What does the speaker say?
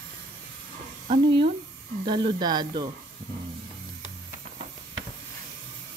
Ano yun? Daludado.